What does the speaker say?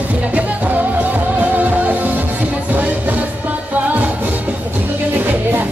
Mira que me voy, si me sueltas, papá, te digo que me quiera.